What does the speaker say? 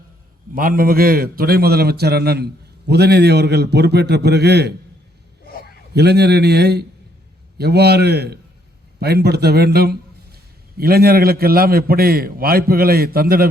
மாண்புமிகு துணை முதலமைச்சர் அண்ணன் உதயநிதி அவர்கள் பொறுப்பேற்ற பிறகு இளைஞரணியை எவ்வாறு பயன்படுத்த வேண்டும், இளைஞர்களுக்கெல்லாம் எப்படி வாய்ப்புகளை தந்திட.